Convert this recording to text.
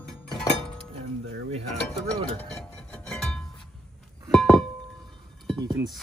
And there we have the rotor. You can